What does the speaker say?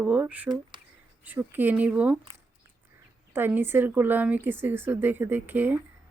শুকিয়ে নিব। তাই নিচেরগুলো আমি কিছু কিছু দেখে দেখে।